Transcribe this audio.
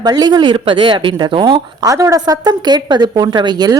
பள்ளிகள் இருப்பது அப்படின்றதும் அதோட சத்தம் கேட்பது போன்றவை.